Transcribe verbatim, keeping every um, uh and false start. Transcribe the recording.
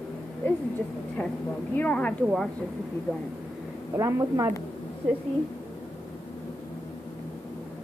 This is just a test vlog. You don't have to watch this if you don't. But I'm with my sissy.